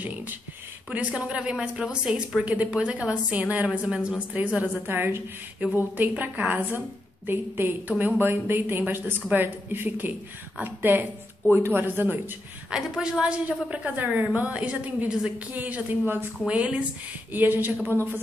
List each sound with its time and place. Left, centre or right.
0.8 s a woman's voice: centre
4.8 s speech: right
12.7 s a woman's voice: centre; by 18.2 s right